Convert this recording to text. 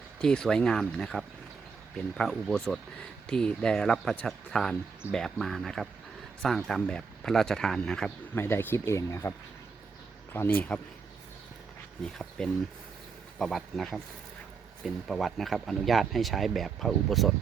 ที่สวยงามนะครับ เป็นพระอุโบสถที่ได้รับพระราชทานแบบมานะครับ สร้างตามแบบพระราชทานนะครับ ไม่ได้คิดเองนะครับ ก็นี่ครับ นี่ครับเป็น ประวัตินะครับ เป็นประวัตินะครับ อนุญาตให้ใช้แบบพระอุโบสถ